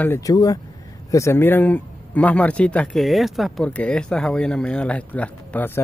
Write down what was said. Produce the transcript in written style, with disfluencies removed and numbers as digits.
Lechugas que se miran más marchitas que estas, porque estas hoy en la mañana las pasé.